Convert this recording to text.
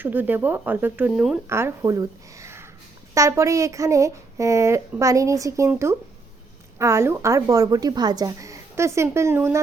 শুধু দেব অল্প একটু নুন আর হলুদ। তারপরে এখানে বানিয়ে নিয়েছি কিন্তু আলু আর বরবটি ভাজা। তো সিম্পল নুন।